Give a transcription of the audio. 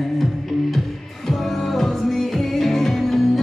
Pulls me in.